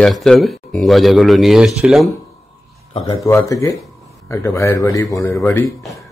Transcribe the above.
আসতে হবে। গজাগুলো নিয়ে এসেছিলাম কাকাতুয়া থেকে, একটা ভাইয়ের বাড়ি, বোনের বাড়ি।